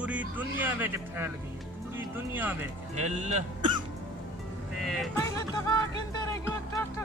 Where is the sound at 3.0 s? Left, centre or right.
Centre.